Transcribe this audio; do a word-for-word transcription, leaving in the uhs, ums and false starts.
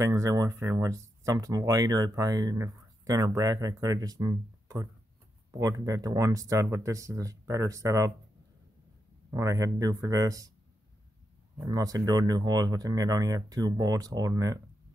Things I went for was something lighter, I probably in a thinner bracket, I could have just put bolted that to one stud, but this is a better setup. What I had to do for this. Unless I drilled new holes, but then they'd only have two bolts holding it.